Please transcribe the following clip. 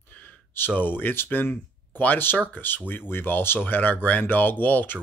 So it's been quite a circus. We've also had our grand dog Walter.